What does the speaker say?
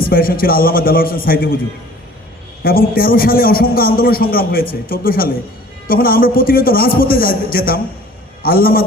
Inspiration ছিল আল্লামা দেলাওয়ার হোসেন সাঈদী হুজুর। এবং 13 সালে অসংখ্য আন্দোলন সংগ্রাম হয়েছে, 14 সালে তখন আমরা প্রতিনিয়ত রাজপথে যেতাম। আল্লামা।